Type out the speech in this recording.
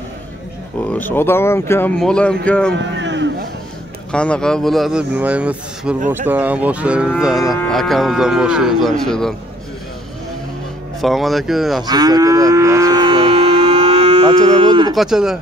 Xo'sh, odam ham kam, mol ham kam. Qanaqa bo'ladi bilmaymiz. Bir boshdan boshlaymiz, ana akamizdan boshlaymiz ana shu yerdan. Assalomu alaykum, yaxshimisiz akalar? Yaxshimisizlar? Qanchadan bo'ldi bu, qanchadan?